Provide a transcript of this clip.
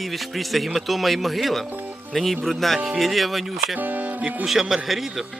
Від шприца гематома і могила. На ній брудна хвілія вонюча і куча маргариток.